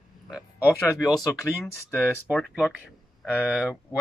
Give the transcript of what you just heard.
After that, we also cleaned the spark plug.